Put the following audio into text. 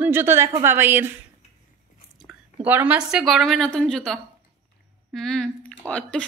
জুতো দেখো বাবাইয়ের, গরম আসছে, গরমে নতুন জুতো। কত।